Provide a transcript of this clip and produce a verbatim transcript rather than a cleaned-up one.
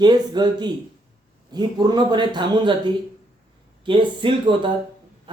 केस गळती ही पूर्णपणे थांबून जाते, केस सिल्क होतात.